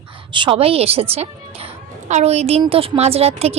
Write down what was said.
সবাই এসেছে। আর ওই দিন তো মাঝরাত থেকে।